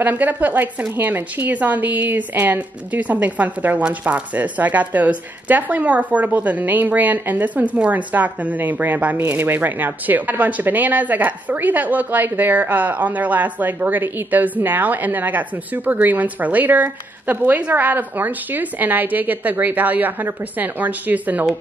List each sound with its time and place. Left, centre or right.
0.0 s a woman's voice: right